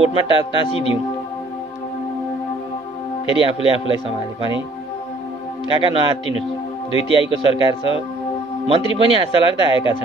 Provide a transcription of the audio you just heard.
कोर्टमा टाँसिदिउँ। फेरि आफूले आफूलाई सम्हाले, भने, काका नआत्तिनुस्, दुई तिहाईको सरकार छ, मन्त्री पनि आशा लाग्दा आएका छन्।